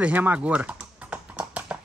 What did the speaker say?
Remo agora.